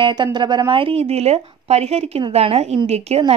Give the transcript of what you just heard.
തന്ത്രപരമായ രീതിയിൽ പരിഹരിക്കുന്നതാണ് ഇന്ത്യക്ക്.